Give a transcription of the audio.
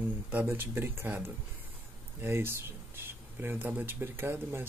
Um tablet bricado. É isso, gente. Comprei um tablet bricado, mas